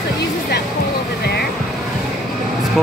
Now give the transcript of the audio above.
So it uses that pole over there.